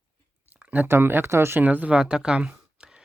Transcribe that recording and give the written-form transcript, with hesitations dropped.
Na tą, jak to się nazywa, taka.